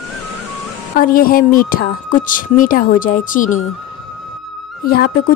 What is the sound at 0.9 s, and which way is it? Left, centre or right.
Speech, left.